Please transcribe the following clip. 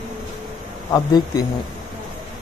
अब देखते हैं।